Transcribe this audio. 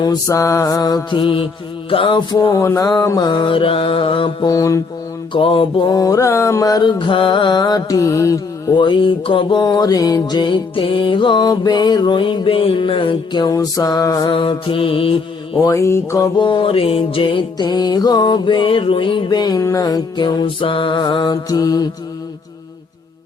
সাথী। কাফন আমার আপন, কবর আমার ঘাটি, ওই কবরে যেতে হবে, রইবে না কেউ সাথী। ওই কবরে যেতে হবে, রইবে না কেউ সাথী।